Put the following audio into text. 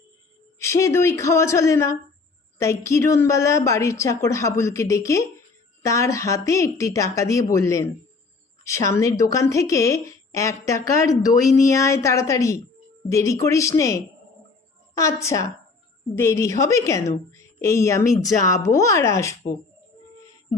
সে দই খাওয়া চলে না। তাই কিরণবালা বাড়ির চাকর হাবুলকে ডেকে তার হাতে একটি টাকা দিয়ে বললেন, সামনের দোকান থেকে 1 টাকার দই নিয়ে আয় তাড়াতাড়ি, দেরি করিস নে। আচ্ছা, দেরি হবে কেন, এই আমি যাব আর আসবো।